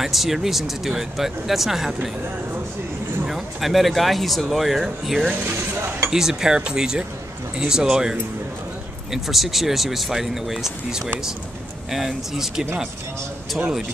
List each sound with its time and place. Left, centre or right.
0.0 s speech: centre
3.3 s speech: centre
5.3 s speech: right
6.0 s speech: centre
9.1 s speech: centre